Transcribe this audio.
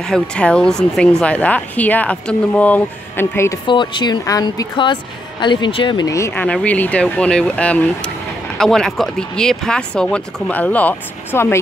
Hotels and things like that. Here I've done them all and paid a fortune, and because I live in Germany and I really don't want to, I've got the year pass, so I want to come a lot, so I'm